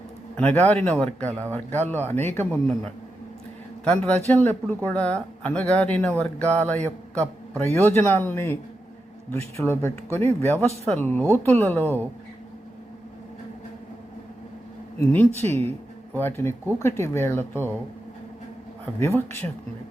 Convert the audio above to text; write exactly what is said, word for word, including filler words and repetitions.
అణగారిన వర్గాలు, ఆ వర్గాల్లో అనేక మంది ఉన్నారు. తన రచనలు ఎప్పుడు కూడా అణగారిన వర్గాల యొక్క ప్రయోజనాలని దృష్టిలో పెట్టుకొని వ్యవస్థ లోతులలో నుంచి వాటిని కూకటి వేళ్లతో ఆ వివక్ష.